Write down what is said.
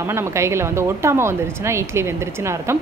நம்ம கைகளை வந்து ஒட்டாமல் வந்துருச்சுன்னா இட்லி வெந்துருச்சுன்னு அர்த்தம்.